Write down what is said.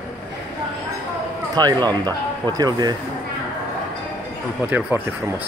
Thailanda, un hotel foarte frumos.